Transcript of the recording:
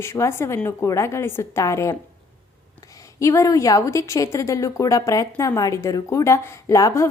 ವಿಶ್ವಾಸವನ್ನು ಕೂಡ ಗಳಿಸುತ್ತಾರೆ. ಇವರು ಯಾವುದೇ ಕ್ಷೇತ್ರದಲ್ಲೂ ಕೂಡ ಪ್ರಯತ್ನ ಮಾಡಿದರೂ ಕೂಡ ಲಾಭ.